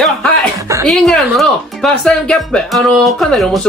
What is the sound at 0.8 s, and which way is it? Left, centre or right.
Speech, centre.